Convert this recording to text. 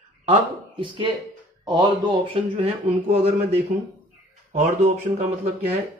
अब इसके और दो ऑप्शन जो हैं उनको अगर मैं देखूं, और दो ऑप्शन का मतलब क्या है?